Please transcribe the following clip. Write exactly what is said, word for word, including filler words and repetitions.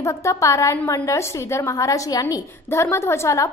भक्त पारायण मंडळ श्रीधर महाराज यांनी धर्मध्वजाला.